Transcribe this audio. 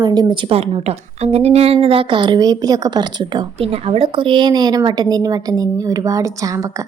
വേണ്ടി ഉമ്മച്ചി പറഞ്ഞു കേട്ടോ. അങ്ങനെ ഞാനതാ കറിവേപ്പിലൊക്കെ പറിച്ചു കേട്ടോ. പിന്നെ അവിടെ കുറേ നേരം വട്ടം തിരിഞ്ഞ് വട്ടം തിരിഞ്ഞ് ഒരുപാട് ചാമ്പക്ക.